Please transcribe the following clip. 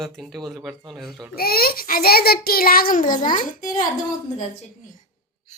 తింటే వదిలిపెడతాం, లేదా చూడండి. అదే దొట్టి లాగుంది కదా. చూస్తేనే అర్థమవుతుంది కదా చట్నీ.